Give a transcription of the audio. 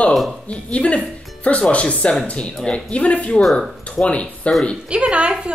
Even if, first of all, she's 17, okay? Yeah. Even if you were 20, 30. Even I feel